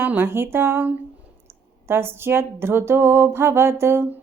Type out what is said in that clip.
మహితా తస్య ధృతోభవత్.